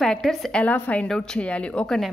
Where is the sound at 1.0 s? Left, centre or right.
Centre.